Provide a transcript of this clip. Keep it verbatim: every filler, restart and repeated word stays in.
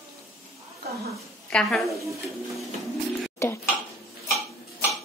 कहाँ? कहाँ?